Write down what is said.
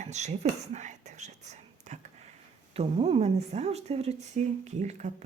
Менший, ви знаєте вже це. Так. Тому в мене завжди в руці кілька.